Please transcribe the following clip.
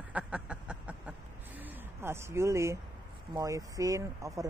Als jullie mooi vinden over.